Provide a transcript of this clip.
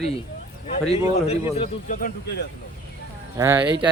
হরি বল, হরি বল। হ্যাঁ, এইটা।